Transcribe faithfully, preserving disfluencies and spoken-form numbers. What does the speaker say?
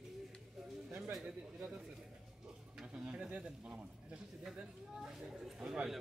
ভাই, এটা এটা দিয়ে দেন, এটা দিয়ে দেন। ভাই।